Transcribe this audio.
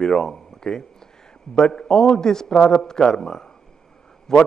Be wrong, okay? But all this prarabdha karma, what